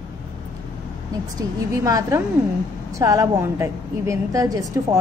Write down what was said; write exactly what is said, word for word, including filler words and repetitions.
Next ఇవి మాత్రం చాలా బాగుంటాయి. ఇవి ఎంత జస్ట్.